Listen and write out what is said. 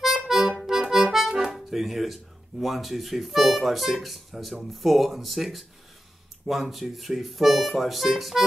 So you can hear it's 1, 2, 3, 4, 5, 6. So it's on 4 and 6. 1, 2, 3, 4, 5, 6.